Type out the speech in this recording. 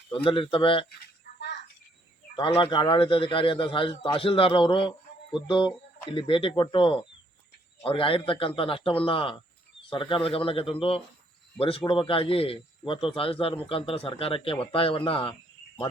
ತೊಂದರೆಲಿರ್ತವೆ. ತಾಲೂಕು ಆಡಳಿತಾಧಿಕಾರಿಯಾದ ತಹಶೀಲ್ದಾರ್ರವರು ಖುದ್ದು ಇಲ್ಲಿ ಭೇಟಿ ಕೊಟ್ಟು ಅವ್ರಿಗೆ ಆಗಿರ್ತಕ್ಕಂಥ ನಷ್ಟವನ್ನು ಸರ್ಕಾರದ ಗಮನಕ್ಕೆ ತಂದು ಭರಿಸಿಕೊಡ್ಬೇಕಾಗಿ ಇವತ್ತು ತಹಶೀಲ್ದಾರ್ ಮುಖಾಂತರ ಸರ್ಕಾರಕ್ಕೆ ಒತ್ತಾಯವನ್ನು.